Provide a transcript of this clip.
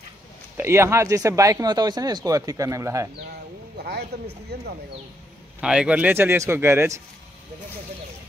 तो यहाँ जैसे बाइक में होता है वैसे नहीं इसको अथी करने वाला है। ना, वो है तो मिस्त्री न जानेगा वो। हाँ, एक बार ले चलिए इसको गैरेज। देखो कैसे करेगा।